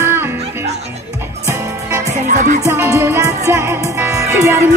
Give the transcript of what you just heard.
Nous sommes habitants de la terre. Il y a des